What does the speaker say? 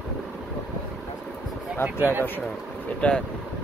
মাত্র 1100 টাকা। এটা।